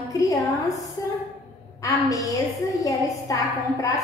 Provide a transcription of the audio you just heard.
Criança à mesa e ela está com um prato.